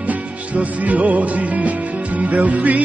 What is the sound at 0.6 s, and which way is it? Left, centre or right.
Music, right.